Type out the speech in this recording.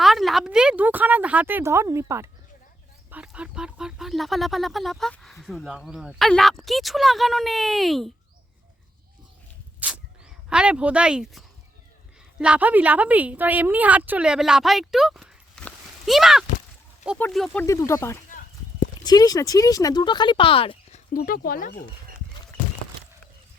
আর লাভ দিয়ে দুখানা হাতে ধর নি, পার পার পার পার পার পার, লাফা লাফা লাফা লাফা। আর লাভ কিছু লাগানো নেই। আরে ভোদাই, লাফাবি লাফাবি, তোর এমনি হাত চলে যাবে। লাফা একটু। ইমা, ওপর দিয়ে ওপর দিয়ে দুটো পার। ছিড়িস না, ছিড়িস না, দুটো খালি পার, দুটো কলা।